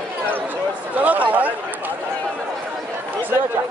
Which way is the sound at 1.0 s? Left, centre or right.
Right.